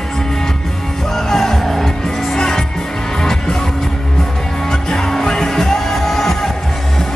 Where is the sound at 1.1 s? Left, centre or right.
Centre.